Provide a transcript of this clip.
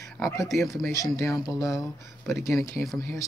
I'll put the information down below, but again, it came from Hair.